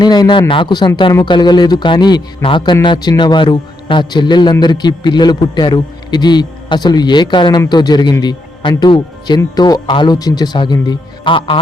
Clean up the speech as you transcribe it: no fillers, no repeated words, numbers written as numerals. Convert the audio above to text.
నేనైనా నాకు సంతానము కలగలేదు, కానీ నాకన్నా చిన్నవారు నా చెల్లెళ్ళందరికీ పిల్లలు పుట్టారు. ఇది అసలు ఏ కారణంతో జరిగింది అంటూ ఎంతో ఆలోచించసాగింది. ఆ.